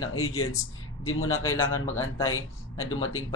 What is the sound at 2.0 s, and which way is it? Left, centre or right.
Speech, centre.